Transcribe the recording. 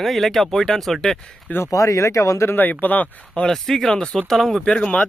இலக்கியா போயிட்டான்னு சொல்லிட்டு, இதோ பாரு இலக்கியா வந்திருந்தா இப்போதான், அவளை சீக்கிரம் அந்த சொத்தெல்லாம் உங்கள் பேருக்கு மாற்றி.